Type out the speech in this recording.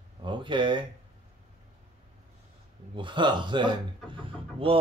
Okay. Well then.